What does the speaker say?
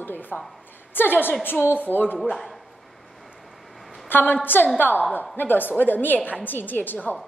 对方。这就是诸佛如来，他们证到了那个所谓的涅槃境界之后。